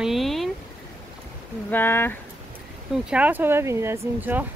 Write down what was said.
پایین و lookout رو ببینید از اینجا.